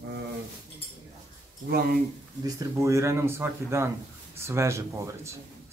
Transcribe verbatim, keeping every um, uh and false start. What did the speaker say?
Uglavnom, distribuiraju nam svaki dan sveže povrće.